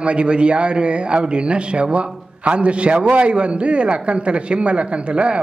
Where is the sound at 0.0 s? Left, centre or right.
Right.